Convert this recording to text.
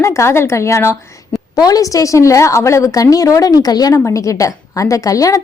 காதல் கல்யாணம். போலீஸ் ஸ்டேஷன்ல அவ்வளவு கண்ணீரோட நீ கல்யாணம் பண்ணிக்கிட்ட. அந்த கல்யாண.